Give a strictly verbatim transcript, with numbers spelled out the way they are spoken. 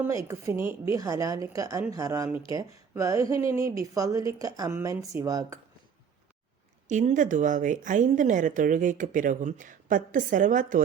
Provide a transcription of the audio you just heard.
இக்ஃபினி B ஹலாலிக an ஹராமிக்க வஅக்னினி B ஃபضலிக அம்மன் சிவாக். இந்த துவாவை ஐந்து நேர தொழுகைக்கு பிறகும் பத்து ஸலவாத்.